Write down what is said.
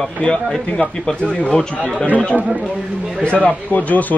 आपकी I think आपकी purchasing हो चुकी है, डन हो चुकी है। तो सर आपको जो